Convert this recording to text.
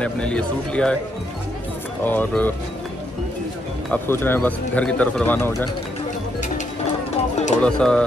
अपने लिए सूट लिया है और अब सोच रहे हैं बस घर की तरफ रवाना हो जाए। थोड़ा सा।